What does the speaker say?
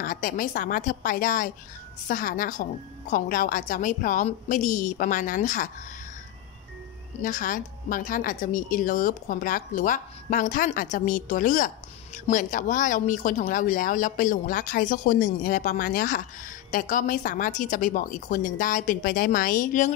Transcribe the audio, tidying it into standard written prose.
แต่ไม่สามารถที่จะไปได้ สถานะของเราอาจจะไม่พร้อมไม่ดีประมาณนั้นค่ะ นะคะ บางท่านอาจจะมี in love ความรัก หรือว่าบางท่านอาจจะมีตัวเลือก เหมือนกับว่าเรามีคนของเราอยู่แล้ว แล้วไปหลงรักใครสักคนหนึ่งอะไรประมาณนี้ค่ะ แต่ก็ไม่สามารถที่จะไปบอกอีกคนหนึ่งได้เป็นไปได้ไหมเรื่อง